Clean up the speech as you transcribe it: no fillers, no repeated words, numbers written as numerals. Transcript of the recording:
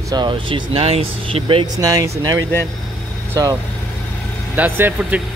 So she's nice, she brakes nice and everything. So that's it for